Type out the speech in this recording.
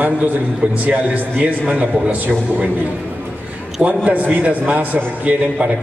Bandos delincuenciales diezman la población juvenil. ¿Cuántas vidas más se requieren para